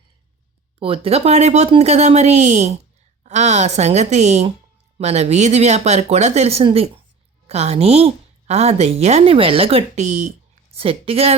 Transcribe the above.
పూర్తిగా పాడైపోతుంది కదా మరి. ఆ సంగతి మన వీధి వ్యాపారి కూడా తెలిసింది. కానీ ఆ దెయ్యాన్ని వెళ్ళగొట్టి శెట్టిగారి.